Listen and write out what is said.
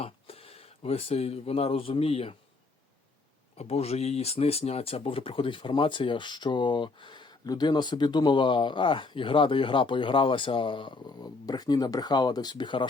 Вона розуміє, або вже її сни сняться, або вже приходить інформація, що людина собі думала: а, игра да игра, поігралася, брехні набрехала, да собі хорошо.